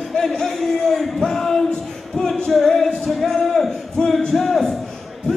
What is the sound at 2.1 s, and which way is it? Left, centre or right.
Music, centre.